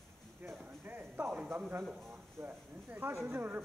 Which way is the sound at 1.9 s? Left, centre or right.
Right.